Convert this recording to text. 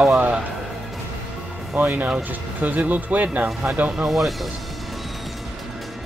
Well, you know, just because it looks weird now. I don't know what it does.